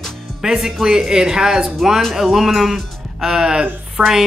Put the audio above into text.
Basically, it has one aluminum frame.